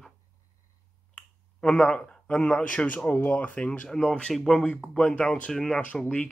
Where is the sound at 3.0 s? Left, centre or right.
Left.